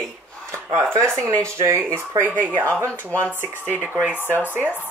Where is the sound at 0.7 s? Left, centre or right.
Right.